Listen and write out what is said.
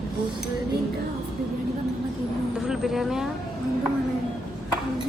ഇത് ഫുൾ ബിരിയാണിയാ.